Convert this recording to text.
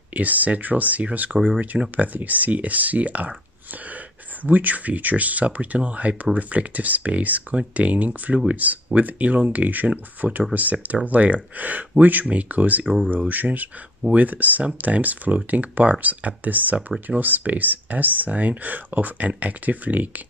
is central serous chorioretinopathy, CSCR, which features subretinal hyperreflective space containing fluids with elongation of photoreceptor layer, which may cause erosions with sometimes floating parts at the subretinal space as sign of an active leak.